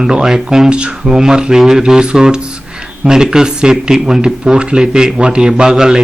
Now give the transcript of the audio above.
Accounts, human resource, medical safety వంటి పోస్టులు అయితే వాటి విభాగాల్లో.